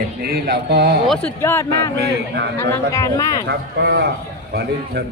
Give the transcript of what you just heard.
นี้เราก็ โอ้สุดยอดมากเลย อลังการมาก ครับก็ขอเรียนเชิญ